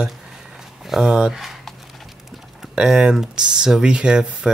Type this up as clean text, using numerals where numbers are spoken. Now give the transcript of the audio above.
And we have